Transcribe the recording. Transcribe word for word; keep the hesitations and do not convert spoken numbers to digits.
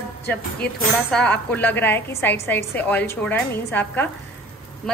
जब ये थोड़ा सा आपको लग रहा है कि साइड साइड से ऑयल छोड़ रहा है, मीन्स आपका।